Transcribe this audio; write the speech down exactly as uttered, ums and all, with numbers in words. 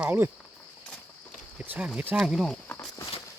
าวเลย เห็ดสร้างเห็ดสร้างพี่น้อง